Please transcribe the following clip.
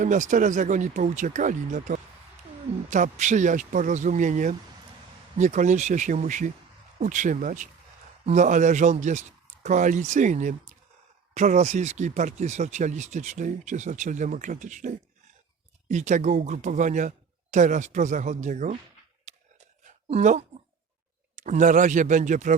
Natomiast teraz, jak oni pouciekali, no to ta przyjaźń, porozumienie niekoniecznie się musi utrzymać. No ale rząd jest koalicyjny prorosyjskiej partii socjalistycznej czy socjaldemokratycznej i tego ugrupowania teraz prozachodniego. No, na razie będzie.